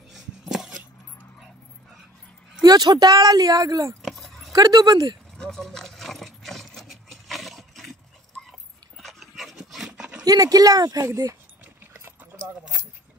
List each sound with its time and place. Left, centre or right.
0.1 s a sound: centre
2.6 s speech: right
4.0 s keys jangling: centre
4.5 s speech: right
5.4 s keys jangling: centre
8.5 s dog: centre
9.8 s dog: centre
10.2 s speech: right